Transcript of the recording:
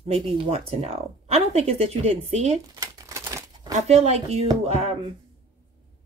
Maybe you want to know. I don't think it's that you didn't see it. I feel like you